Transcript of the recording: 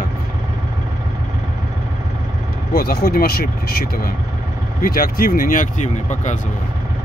Вот, заходим ошибки, считываем. Видите, активные, неактивные, показываю.